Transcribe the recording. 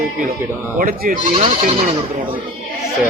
உப்பிடும். உடச்சி வச்சிங்கன்னா செரிமானம் கொடுத்துரும் உடம்பு. சரி.